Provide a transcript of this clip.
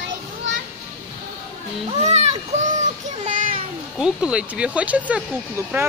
О, куклы, мам. Куклы? Тебе хочется куклу, правда?